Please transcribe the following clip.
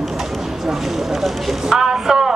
あ、そう。